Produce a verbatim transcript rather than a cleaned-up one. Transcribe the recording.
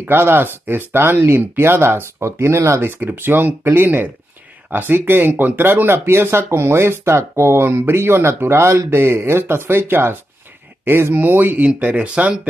Están limpiadas o tienen la descripción cleaned. Así que encontrar una pieza como esta con brillo natural de estas fechas es muy interesante.